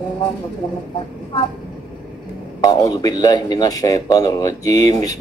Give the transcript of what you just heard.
A'udzu billahi minasyaitonir rajim.